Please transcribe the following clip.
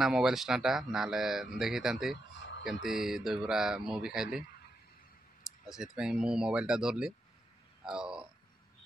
Mobile ଷ୍ଟାଣ୍ଡଟା, ନହେଲେ ଦେଖେଇଥାନ୍ତି କେମିତି ଦହିବରା ମୁଁ ବି ଖାଇଲି। ଆଉ ସେଥିପାଇଁ ମୁଁ ମୋବାଇଲଟା ଧରିଲି ଆଉ।